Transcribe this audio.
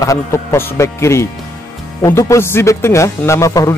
Untuk pos bek kiri. Untuk posisi bek tengah, nama Fahrudin.